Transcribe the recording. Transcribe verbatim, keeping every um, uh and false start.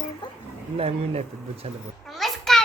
नाही, मी नाही पित, छान. नमस्कार.